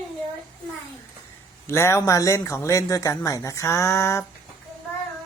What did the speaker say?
รถใหม่ แล้วมาเล่นของเล่นด้วยกันใหม่นะครับ คุณพ่อ